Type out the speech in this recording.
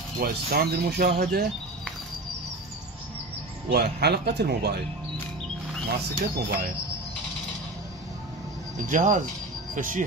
و stand المشاهدة وحلقة الموبايل، ماسكة موبايل. الجهاز فشي.